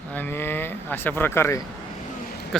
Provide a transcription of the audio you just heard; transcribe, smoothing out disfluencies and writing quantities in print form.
आणि अशा प्रकारे.